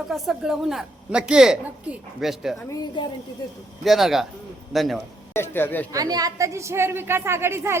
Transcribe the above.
का सगळं होणार. नक्की? नक्की. बेस्ट. आम्ही गॅरंटी देतो. देणार का? धन्यवाद. Best best. आणि आता जी शहर विकास आघाडी झाली.